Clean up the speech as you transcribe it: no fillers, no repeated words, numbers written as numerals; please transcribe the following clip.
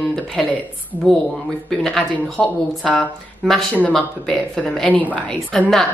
The pellets warm. We've been adding hot water, mashing them up a bit for them anyways, and that